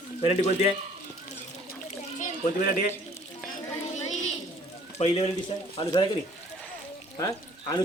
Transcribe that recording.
वेलांटी कोणती आहे? कोणती वेलांटी आहे? पहिली वेलांटी आहे, अनुस्वार आहे की नाही? हां.